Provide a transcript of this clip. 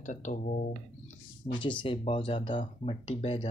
तो वो नीचे से बहुत ज़्यादा मिट्टी बह जाती।